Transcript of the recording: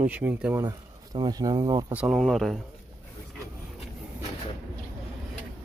13 mingta mana avtomashinamiz orqa salonlari.